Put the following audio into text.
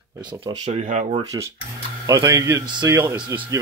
I'll show you how it works. Just only thing you get to seal is just give